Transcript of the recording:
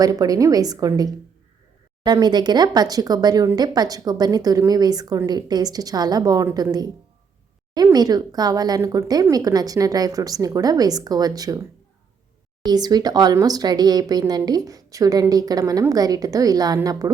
కొబ్బరి పొడిని వేసుకోండి. మీ దగ్గర పచ్చి కొబ్బరి ఉంటే పచ్చి కొబ్బరిని తురిమి వేసుకోండి, టేస్ట్ చాలా బాగుంటుంది. మీరు కావాలనుకుంటే మీకు నచ్చిన డ్రై ఫ్రూట్స్ని కూడా వేసుకోవచ్చు. ఈ sweet almost ready అయిపోయిందండి. చూడండి, ఇక్కడ మనం గరిటెతో ఇలా అన్నప్పుడు.